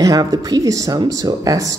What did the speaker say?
I have the previous sum, so S.